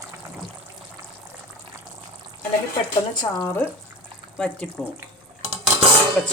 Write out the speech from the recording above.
അല്ലെങ്കിൽ പെട്ടെന്ന് ചാറ് വറ്റിപ്പോവും.